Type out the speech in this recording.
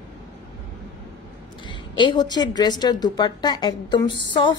এই হচ্ছে ড্রেসটার দুপাট্টা, একদম সফট।